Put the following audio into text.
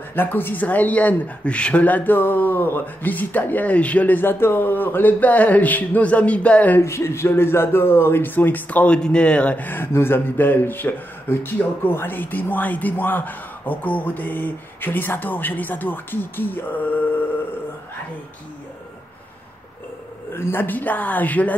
La cause israélienne, je l'adore. Les Italiens, je les adore. Les Belges, nos amis belges, je les adore. Ils sont extraordinaires, nos amis belges. Qui encore? Allez, aidez-moi, aidez-moi. Encore des... Je les adore, je les adore. Allez, qui... Nabila, je l'adore.